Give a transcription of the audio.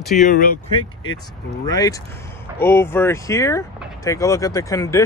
To you real quick, it's right over here. Take a look at the condition.